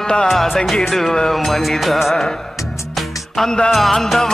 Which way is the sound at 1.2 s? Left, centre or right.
Centre.